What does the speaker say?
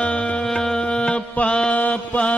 ಪ ಪ.